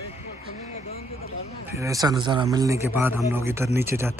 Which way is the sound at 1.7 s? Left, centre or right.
Centre.